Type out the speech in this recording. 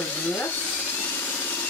This.